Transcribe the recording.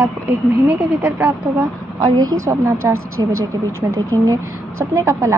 आपको एक महीने के भीतर प्राप्त होगा और यही स्वप्न आप 4 से 6 बजे के बीच में देखेंगे। सपने का फल।